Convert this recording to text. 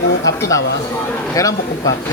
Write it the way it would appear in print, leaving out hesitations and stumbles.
밥도 나와. 계란볶음밥.